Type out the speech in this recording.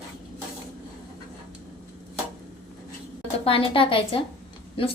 तर पाणी टाकायचं.